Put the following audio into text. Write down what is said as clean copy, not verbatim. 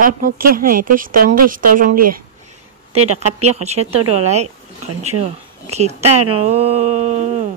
Nó kia này tôi tao nghĩ tao trong đi tôi đặt cái bia họ chết tôi rồi đấy còn chưa khi ta rồi.